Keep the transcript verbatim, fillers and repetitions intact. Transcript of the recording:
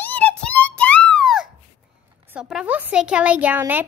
Que legal! Só pra você que é legal, né?